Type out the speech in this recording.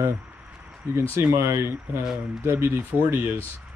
You can see my WD-40 is